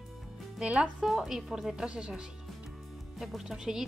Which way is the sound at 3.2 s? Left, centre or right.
Centre.